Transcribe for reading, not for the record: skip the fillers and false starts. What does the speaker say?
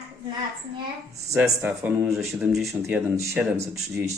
Znacznie. Zestaw o numerze 71 730.